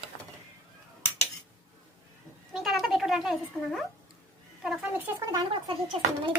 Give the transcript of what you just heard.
మిగతాదంతా బీట్రూట్ దాంట్లో వేసేసుకున్నాము. ఇప్పుడు ఒకసారి మిక్స్ చేసుకుని దాన్ని కూడా ఒకసారి హీట్ చేసుకుందాం. మళ్ళీ.